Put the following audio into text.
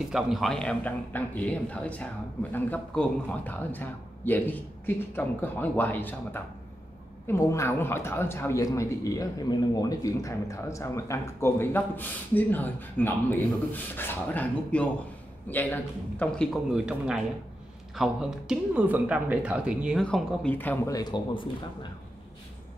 Công hỏi em đang ỉa em thở sao, mà đang gấp cơm hỏi thở làm sao, về cái công cứ hỏi hoài sao mà tập. Cái môn nào cũng hỏi thở làm sao, vậy mày đi ỉa thì mày ngồi nói chuyện thầy mày thở sao, mày đang cơm phải gấp đến hơi ngậm miệng rồi cứ thở ra nuốt vô. Vậy là trong khi con người trong ngày á, hầu hơn 90% để thở tự nhiên, nó không có bị theo một cái lệ thuộc một phương pháp nào.